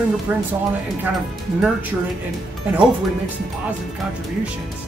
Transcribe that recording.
Fingerprints on it and kind of nurture it and hopefully make some positive contributions.